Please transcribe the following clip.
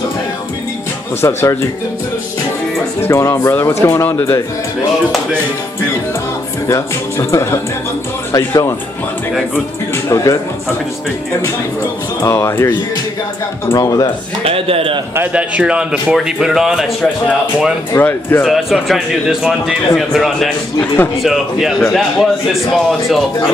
What's up, Sergi? What's going on, brother? What's going on today? They shoot today. Yeah? How you feeling? Yeah, good. Feel good? Happy to stay here. Oh, I hear you. What's wrong with that? I had that shirt on before he put it on. I stretched it out for him. Right, yeah. So that's what I'm trying to do with this one. David's gonna put it on next. So yeah, but that was this small until.